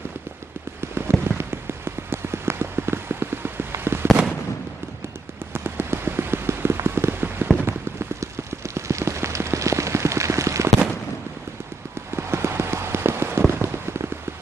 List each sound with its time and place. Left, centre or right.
0.7 s rain: right
1.2 s clip-clop: right
5.5 s rain on surface: right
12.2 s a sound: right
13.5 s fireworks: right